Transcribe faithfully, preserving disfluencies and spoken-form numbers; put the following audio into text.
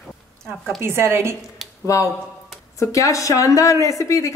आपका pizza ready. Wow, तो क्या शानदार रेसिपी।